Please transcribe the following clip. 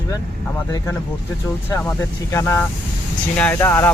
আমাদের এখানে ভর্তি চলছে। আমাদের ঠিকানা ঝিনাইদহ।